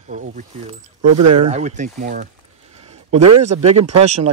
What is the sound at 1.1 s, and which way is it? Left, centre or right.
Speech, right.